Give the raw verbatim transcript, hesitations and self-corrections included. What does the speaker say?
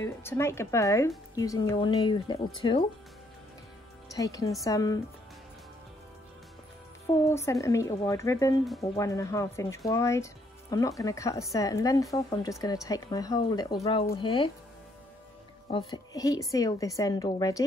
To make a bow using your new little tool, taking some four centimetre wide ribbon or one and a half inch wide. I'm not going to cut a certain length off, I'm just going to take my whole little roll here. I've heat sealed this end already.